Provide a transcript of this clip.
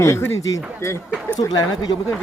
ไม่ขึ้นจริงๆ สุดแรงแล้วคือยกไม่ขึ้น。